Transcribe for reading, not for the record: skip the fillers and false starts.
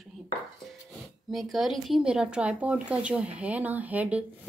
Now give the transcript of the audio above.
मैं कर रही थी, मेरा ट्राइपॉड का जो है ना हेड।